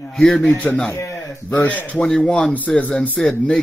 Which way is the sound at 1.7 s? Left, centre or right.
Left.